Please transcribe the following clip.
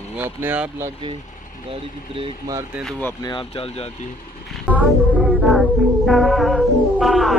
वो अपने आप लग गई। गाड़ी की ब्रेक मारते हैं तो वो अपने आप चल जाती है।